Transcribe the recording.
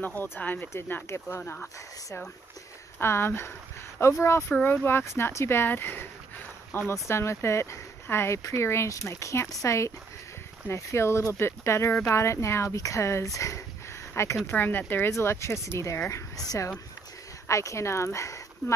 The whole time it did not get blown off. So overall for road walks, not too bad. Almost done with it. I prearranged my campsite and I feel a little bit better about it now because I confirmed that there is electricity there. So I can,